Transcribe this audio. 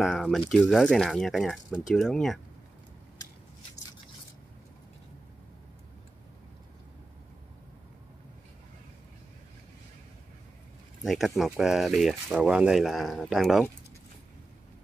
Là mình chưa gới cây nào nha cả nhà, mình chưa đốn nha. Đây cách một đìa và qua đây là đang đốn.